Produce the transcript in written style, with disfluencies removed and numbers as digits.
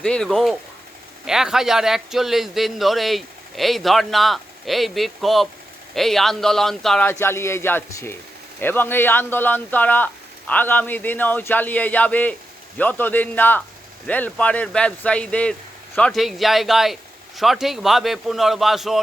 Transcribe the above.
দীর্ঘ 1041 দিন ধরেই এই ধর্ণা, এই বিক্ষোভ, এই আন্দোলন তারা চালিয়ে যাচ্ছে এবং এই আন্দোলন তারা আগামী দিনেও চালিয়ে যাবে যতদিন না রেলপাড়ের ব্যবসায়ীদের সঠিক জায়গায় সঠিকভাবে পুনর্বাসন।